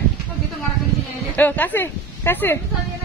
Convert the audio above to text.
Oh gitu ngarah kuncinya aja. Oh, kasih, kasih.